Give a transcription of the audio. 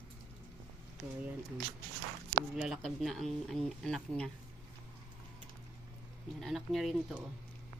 So, ayan. Oh. Naglalakad na ang anak niya. Yan, anak niya rin to. Oh.